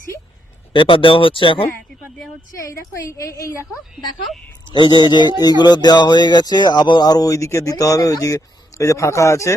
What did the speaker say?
Paper দেওয়া হচ্ছে এখন। হ্যাঁ, পেপার দেওয়া হচ্ছে। এই দেখো, এই দেখো, দেখাও। এই যে এইগুলো দেওয়া হয়ে গেছে, আবার আরো ওইদিকে দিতে হবে, ওই যে ফাঁকা আছে।